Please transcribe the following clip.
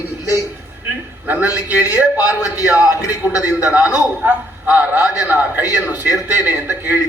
ಇಲ್ಲೇ ನನ್ನಲ್ಲಿ ಕೇಳಿಯೇ ಪಾರ್ವತಿಯ ಅಗ್ನಿಕುಂಡದಿಂದ ನಾನು ಆ ರಾಜನ ಕೈಯನ್ನು ಸೇರ್ತೇನೆ ಅಂತ ಕೇಳಿ.